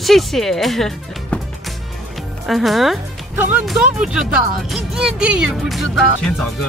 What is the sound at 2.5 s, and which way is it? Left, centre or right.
Speech, centre.